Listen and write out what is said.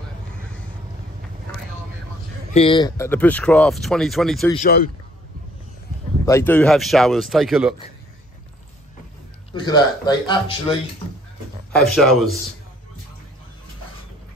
Here at the Bushcraft 2022 show, they do have showers. Take a look. Look at that. They actually have showers.